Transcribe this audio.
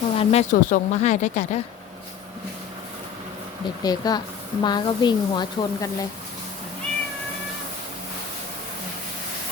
เมื่อวานแม่สู่ส่งมาให้ได้จ้ะเด้อ เด็กๆก็มาก็วิ่งหัวชนกันเลย